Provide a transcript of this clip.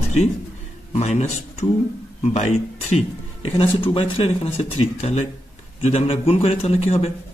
3 minus 2 by 3। এখানে আছে 2 by 3 আর এখানে আছে 3, তাহলে যদি আমরা গুণ করি তাহলে কি হবে?